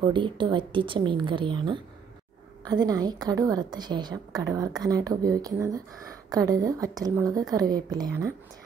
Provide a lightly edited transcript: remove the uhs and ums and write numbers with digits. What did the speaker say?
പൊടിയിട്ട് വറ്റിച്ച മീൻകറിയാണ്. അതിനായി കടുക് വറുത്ത ശേഷം, കടുക് വറുക്കാനായിട്ട് ഉപയോഗിക്കുന്നത് കടുക്, വറ്റൽമുളക്, കറിവേപ്പിലയാണ്.